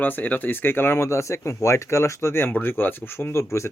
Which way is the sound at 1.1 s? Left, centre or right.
Left.